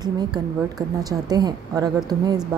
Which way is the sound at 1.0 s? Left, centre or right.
Centre.